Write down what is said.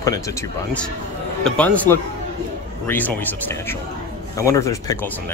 Put into two buns. The buns look reasonably substantial. I wonder if there's pickles in there.